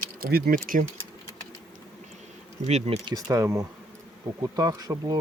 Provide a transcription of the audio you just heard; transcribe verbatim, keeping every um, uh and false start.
Відмітки. Відмітки ставимо по кутах шаблону.